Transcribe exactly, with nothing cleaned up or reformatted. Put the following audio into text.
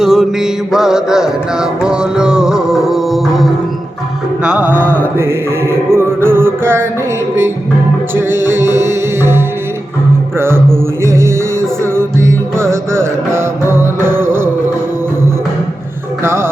యేసుని వదనములో నా దేవుడు కనిపించే. ప్రభు యేసుని వదనములో నా.